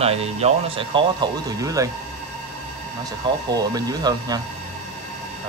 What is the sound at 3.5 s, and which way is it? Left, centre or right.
Speech, centre.